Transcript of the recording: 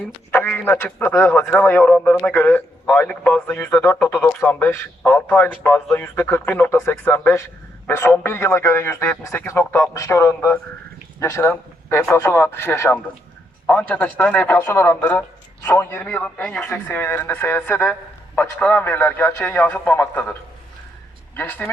TÜİK'in açıkladığı Haziran ayı oranlarına göre aylık bazda %4.95, 6 aylık bazda %41.85 ve son bir yıla göre %78.62 oranında yaşanan enflasyon artışı yaşandı. Ancak açıklanan enflasyon oranları son 20 yılın en yüksek seviyelerinde seyretse de açıklanan veriler gerçeği yansıtmamaktadır. Geçtiğimiz